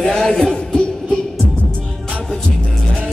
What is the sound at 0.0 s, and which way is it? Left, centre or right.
Music, centre.